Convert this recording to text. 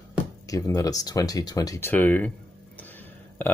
Given that it's 2022.